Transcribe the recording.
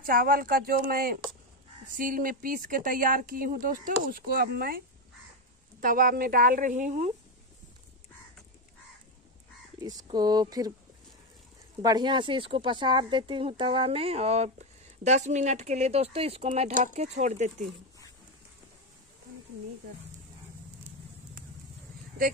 चावल का जो मैं सील में पीस के तैयार की हूँ दोस्तों, उसको अब मैं तवा में डाल रही हूँ। इसको फिर बढ़िया से इसको पसार देती हूँ तवा में और 10 मिनट के लिए दोस्तों इसको मैं ढक के छोड़ देती हूँ।